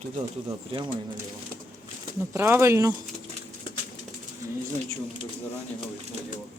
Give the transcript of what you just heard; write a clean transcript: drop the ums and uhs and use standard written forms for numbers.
Туда, туда, прямо и налево. Ну, правильно. Я не знаю, что он так заранее говорит налево.